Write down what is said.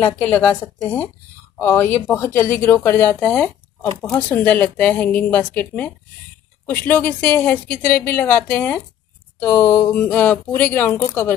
ला के लगा सकते हैं और ये बहुत जल्दी ग्रो कर जाता है और बहुत सुंदर लगता है हैंगिंग बास्केट में। कुछ लोग इसे हेज की तरह भी लगाते हैं तो पूरे ग्राउंड को कवर।